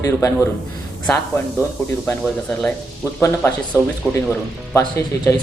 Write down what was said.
रुपयांवरून 7.2 कोटी रुपयांवर घसरला आहे. उत्पन्न 526 कोटींवरून 546.